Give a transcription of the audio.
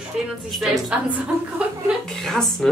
Stehen und sich selbst anzugucken. Krass, ne?